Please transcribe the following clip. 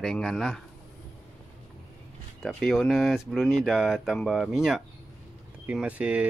Ringan lah. Tapi owner sebelum ni dah tambah minyak, tapi masih.